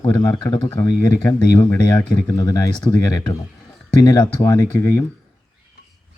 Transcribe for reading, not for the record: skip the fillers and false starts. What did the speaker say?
ഒരു നറുക്കെടുപ്പ് ക്രമീകരിക്കാൻ ദൈവം ഇടയാക്കിയിരിക്കുന്നതിനായി സ്തുതി കരേറ്റുന്നു. പിന്നിൽ അധ്വാനിക്കുകയും.